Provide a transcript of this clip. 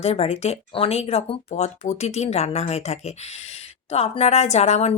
আমাদের বাড়িতে অনেক রকম পদ প্রতিদিন রান্না হয়ে থাকে। তো আপনারা যারা আমার